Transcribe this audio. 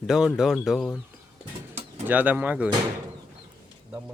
Don don don. जादा माग.